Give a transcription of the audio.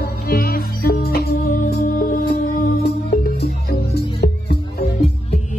Pangestu.